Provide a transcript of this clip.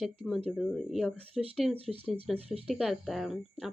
శక్తిమంతుడు, ఈ యొక్క సృష్టిని సృష్టించిన సృష్టికర్త.